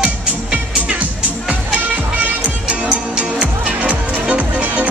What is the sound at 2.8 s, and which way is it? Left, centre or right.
Music, centre.